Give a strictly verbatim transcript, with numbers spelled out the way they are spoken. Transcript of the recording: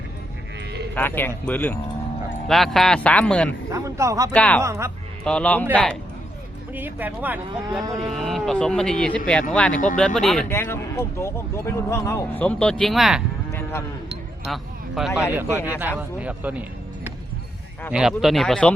ขาแข็งเบือเรื่อง ราคาสามหมื่น สามหมื่นเก้าครับ เก้า ครับ ต่อรองได้ วันที่ยี่สิบแปดเมื่อวานครบเดือนพอดี อืมผสมวันที่ยี่สิบแปดเมื่อวานนี่ครบเดือนพอดี มันแดงครับโค้งโตโค้งโตไปรุ่นท้องเขา สมตัวจริงมา แม่นครับ เอาค่อยๆเลือกค่อยๆพิจารณาเบิ่งนี่ครับตัวนี้ นี่ครับตัวนี้ผสม